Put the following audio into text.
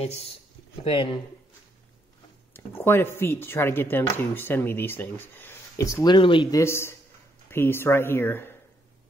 It's been quite a feat to try to get them to send me these things. It's literally this piece right here.